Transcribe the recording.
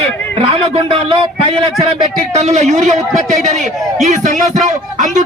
రామగుండంలో 10 లక్షల మెట్రిక్ టన్నుల యూరియా ఉత్పత్తి అవుతుంది ఈ సంవత్సరం.